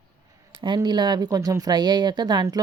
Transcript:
and ఇలా అవి కొంచెం ఫ్రై అయ్యాక దాంట్లో